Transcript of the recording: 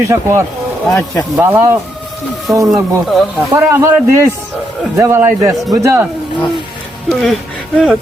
কর। আচ্ছা। বালা তো লাগবো পরে আমার দিস যে বালাই দেশ, বুঝা।